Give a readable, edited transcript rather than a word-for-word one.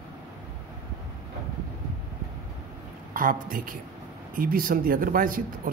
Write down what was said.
आप देखिए, ये भी संधि अगर बायसित और।